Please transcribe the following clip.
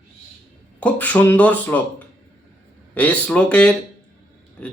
খুব সুন্দর শ্লোক। এই শ্লোকের।